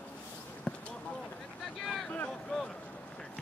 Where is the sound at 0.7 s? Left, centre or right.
Centre.